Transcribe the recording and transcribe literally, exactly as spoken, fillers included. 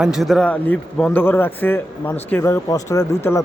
মানুষেরা লিফট বন্ধ করে রাখছে, মানুষকে এভাবে কষ্ট দেয়। দুইতলা।